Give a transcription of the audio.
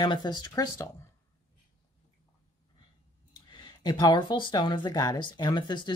Amethyst crystal. A powerful stone of the goddess, amethyst.